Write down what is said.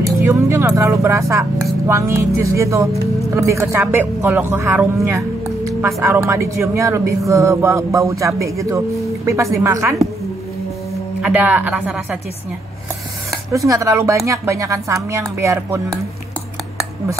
Dicium dia nggak terlalu berasa wangi cheese gitu, lebih ke cabe kalau ke harumnya. Pas aroma diciumnya lebih ke bau cabe gitu. Tapi pas dimakan ada rasa-rasa cheese-nya. Terus nggak terlalu banyak, banyakan Samyang biarpun.